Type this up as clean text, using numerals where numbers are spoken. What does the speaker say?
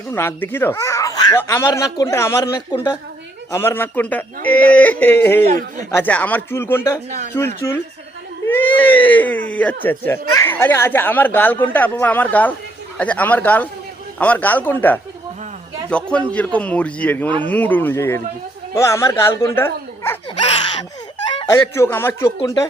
একটু নাক দেখিয়ে দাও। ও, আমার নাক কোনটা? আমার নাক কোনটা? আমার নাক কোনটা? এ আচ্ছা, আমার চুল কোনটা? চুল চুল। এই, আচ্ছা আচ্ছা আচ্ছা আচ্ছা, আমার গাল কোনটা বাবা? আমার গাল। আচ্ছা, আমার গাল, আমার গাল কোনটা? যখন যেরকম মর্জি আর কি, মানে মুড অনুযায়ী আর কি। বাবা, আমার গাল কোনটা? আচ্ছা, চোখ, আমার চোখ কোনটা?